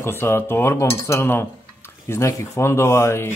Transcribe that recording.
Sa torbom crnom iz nekih fondova i